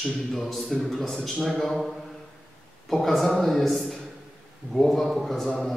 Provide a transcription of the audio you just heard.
Czyli do stylu klasycznego. Pokazana jest głowa, pokazana